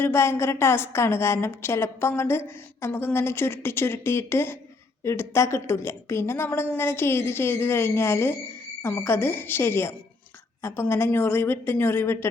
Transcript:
ഭയങ്കര ടാസ്ക്കാണ്. കാരണം ചിലപ്പോൾ അങ്ങോട്ട് നമുക്കിങ്ങനെ ചുരുട്ടി ചുരുട്ടിയിട്ട് എടുത്താൽ കിട്ടില്ല. പിന്നെ നമ്മളിങ്ങനെ ചെയ്ത് ചെയ്ത് കഴിഞ്ഞാൽ നമുക്കത് ശരിയാവും. അപ്പോൾ ഇങ്ങനെ ഞൊറിവിട്ട് ഞൊറിവിട്ടിട്ട്.